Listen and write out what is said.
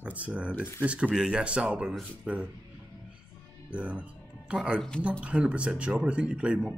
That's this could be a Yes album. I'm not 100% sure, but I think he played